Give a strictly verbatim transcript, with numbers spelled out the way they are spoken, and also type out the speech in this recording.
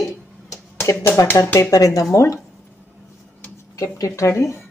Kept the butter paper in the mold, kept it ready.